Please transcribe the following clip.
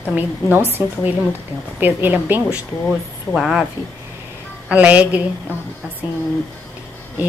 Também não sinto ele muito tempo. Ele é bem gostoso, suave, alegre, assim.